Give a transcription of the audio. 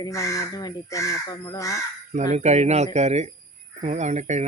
വയനാടിന് വേണ്ടിയിട്ടാണ്. അപ്പോൾ നമ്മൾ ആ എന്നാലും കഴിയുന്ന ആൾക്കാർ അവനെ കഴിയുന്ന.